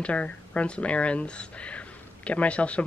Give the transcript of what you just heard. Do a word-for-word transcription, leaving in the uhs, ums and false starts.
Run some errands, get myself some